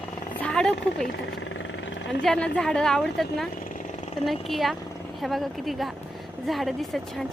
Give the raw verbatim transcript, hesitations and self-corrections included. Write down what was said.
झाडं खूप आहे इथं आणि ज्यांना झाडं आवडतात ना, तर नक्की या. हे बघा, किती घा झाडं दिसतात छान.